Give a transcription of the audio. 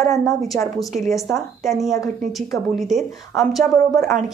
यांना विचारपूस केली असता त्यांनी या घटनेची कबुली देत आमच्याबरोबर आणखी.